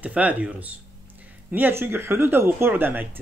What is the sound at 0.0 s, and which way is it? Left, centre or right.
Speech, centre.